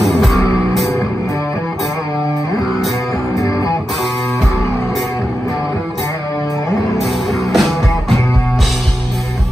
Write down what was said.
(no speech)